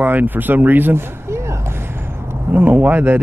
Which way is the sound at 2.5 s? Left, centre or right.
Right.